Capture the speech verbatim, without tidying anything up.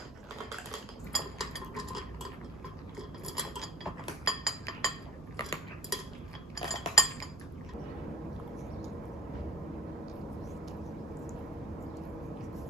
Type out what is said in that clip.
(no speech)